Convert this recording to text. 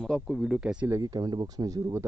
तो आपको वीडियो कैसी लगी कमेंट बॉक्स में ज़रूर बताएं।